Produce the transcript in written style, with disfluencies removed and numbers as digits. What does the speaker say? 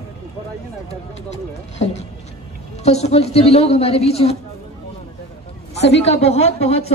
First of all, जितने भी लोग हमारे बीच हैं, सभी का बहुत बहुत।